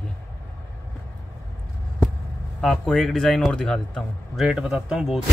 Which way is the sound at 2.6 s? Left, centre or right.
Centre.